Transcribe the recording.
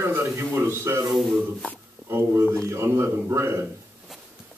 That he would have said over the unleavened bread.